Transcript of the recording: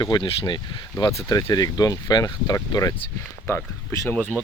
Сьогоднішній 23 рік Донфенг тракторець. Так, почнемо з